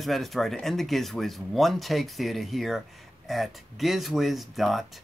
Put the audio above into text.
Cosmetics Director in the Giz Wiz One Take Theater here at gizwiz.com.